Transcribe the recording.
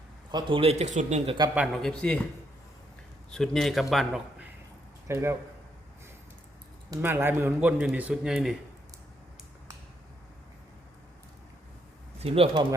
ขอถูกเลขจักสุดหนึ่งก็กลับบ้านดอก FC สุดใหญ่กลับบ้านดอก ใช่แล้ว มันมาหลายมือมันวนอยู่นี่สุดใหญ่นี่ สิรวยพร้อมกัน